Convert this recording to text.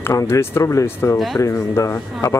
200 рублей стоила, да? Премиум, да. А